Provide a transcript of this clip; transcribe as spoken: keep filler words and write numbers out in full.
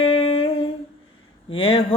യഹോ.